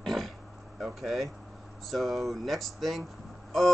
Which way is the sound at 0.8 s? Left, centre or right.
Centre.